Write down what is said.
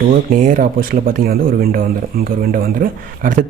டோருக்கு நேர் ஆப்போசிட்டில் பார்த்தீங்கன்னா வந்து ஒரு விண்டோ வந்துடும். இங்கே ஒரு விண்டோ வந்துடும். அடுத்து.